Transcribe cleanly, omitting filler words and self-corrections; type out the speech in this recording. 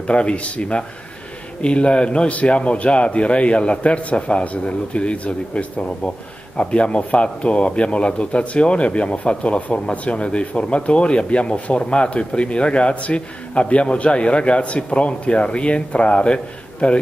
Bravissima. Noi siamo già, direi, alla terza fase dell'utilizzo di questo robot. Abbiamo la dotazione, abbiamo fatto la formazione dei formatori, abbiamo formato i primi ragazzi, abbiamo già i ragazzi pronti a rientrare.